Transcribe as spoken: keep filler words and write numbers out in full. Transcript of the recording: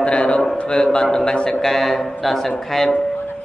ប្រារព្ធធ្វើបទនមស្ការដ៏សង្ខេប។